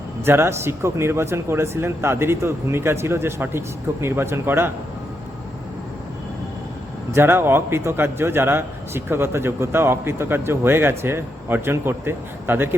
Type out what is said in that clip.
যারা শিক্ষক নির্বাচন করেছিলেন তাদেরই তো ভূমিকা ছিল যে সঠিক শিক্ষক নির্বাচন করা। যারা অকৃতকার্য, যারা শিক্ষাগত যোগ্যতা অকৃতকার্য হয়ে গেছে অর্জন করতে, তাদেরকে।